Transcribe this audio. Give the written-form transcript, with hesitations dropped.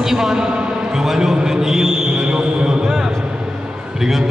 Иван. Ковалев Даниил, Королев Федор.